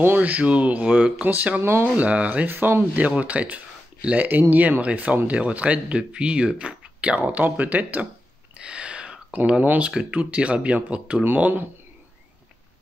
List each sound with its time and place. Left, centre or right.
0.2 s speech: right
1.6 s speech: right
2.0 s speech: right
2.9 s speech: right
8.5 s a sound: right
9.6 s speech: right
9.8 s speech: right
11.2 s speech: right